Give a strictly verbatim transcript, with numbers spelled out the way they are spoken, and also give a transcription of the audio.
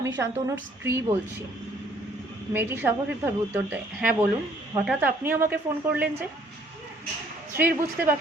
আমি শান্তনুর স্ত্রী বলছি। মেয়েটি স্বাভাবিকভাবে উত্তর দেয়, হ্যাঁ বলুন, হঠাৎ আপনি আমাকে ফোন করলেন যে? স্ত্রীর বুঝতে বাকি।